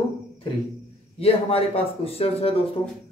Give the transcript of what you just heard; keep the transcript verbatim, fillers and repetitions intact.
three. ये हमारे पास question है दोस्तों।